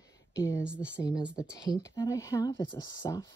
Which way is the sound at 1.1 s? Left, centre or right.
Centre.